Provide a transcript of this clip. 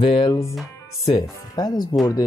ولز 0. بعد از برد.